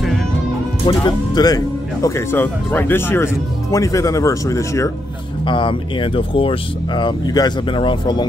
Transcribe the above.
25th today. Yeah. Okay, so right, this year is the 25th anniversary this year. And of course, you guys have been around for a long